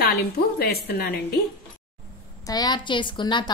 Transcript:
తాలింపు వేస్తున్నానండి. తయారు చేసుకున్న.